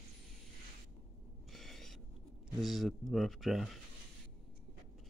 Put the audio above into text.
This is a rough draft.